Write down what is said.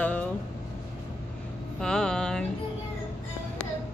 Hello. Hi.